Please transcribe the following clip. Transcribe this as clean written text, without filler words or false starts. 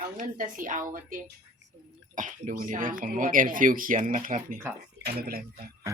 เอาเงินแต่สิเอาว่าติ อ่ะดูนี่เรื่องของน้องแอนฟิลเขียนนะครับนี่ ครับ อ่ะไม่เป็นไรไม่เป็นไร